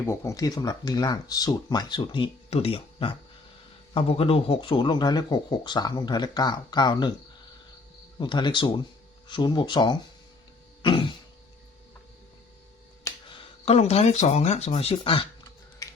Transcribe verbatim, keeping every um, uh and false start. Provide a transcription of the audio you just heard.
บวกคงที่สำหรับวิ่งล่างสูตรใหม่สูตรนี้ตัวเดียวนะครับ เอาบวกกันดูหกศูนย์ลงท้ายเลขหกหกสามลงท้ายเลขเก้าเก้าหนึ่ง ลงท้ายเลขศูนย์ศูนย์บวกสอง ก็ลงท้ายเลขสองฮะสมาชิกอ่ะ